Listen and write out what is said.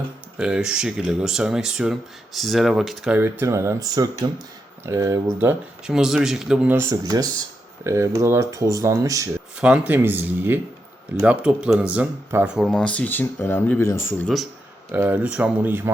Şu şekilde göstermek istiyorum. Sizlere vakit kaybettirmeden söktüm burada. Şimdi hızlı bir şekilde bunları sökeceğiz. Buralar tozlanmış. Fan temizliği laptoplarınızın performansı için önemli bir unsurdur. Lütfen bunu ihmal